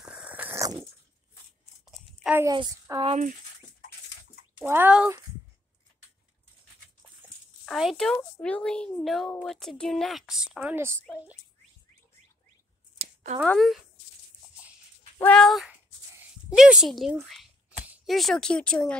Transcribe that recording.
Alright guys, well, I don't really know what to do next, honestly. Well, Lucy Liu, you're so cute chewing on.